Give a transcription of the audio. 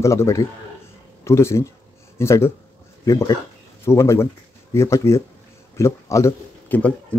Of the battery through the syringe inside the plate bucket. So one by one we have fill up all the chemical in.